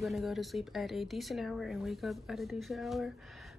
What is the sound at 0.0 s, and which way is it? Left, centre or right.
A woman's voice, centre.